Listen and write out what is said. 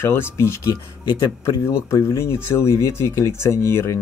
Спички. Это привело к появлению целой ветви коллекционирования.